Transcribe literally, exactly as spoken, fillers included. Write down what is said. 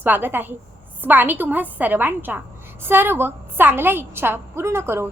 स्वागत आहे. स्वामी तुम्हा सर्वांच्या सर्व चांगल्या इच्छा पूर्ण करो.